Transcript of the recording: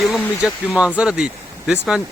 Bayılınmayacak bir manzara değil. Resmen.